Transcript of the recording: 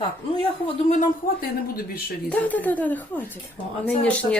Так, ну я думаю, нам хватить, я не буду більше різати. Да, хватит. О, а це Нынешние.